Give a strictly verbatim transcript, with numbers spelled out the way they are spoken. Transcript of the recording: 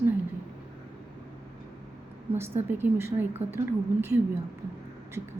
नाही. मस्तपैकी मिश्रण एकत्र ढवळून घेऊया आपण चिकन.